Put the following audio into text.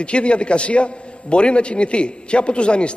Διαδικασία μπορεί να κινηθεί και από τους δανειστές.